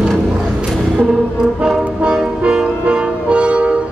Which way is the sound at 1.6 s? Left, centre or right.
Centre.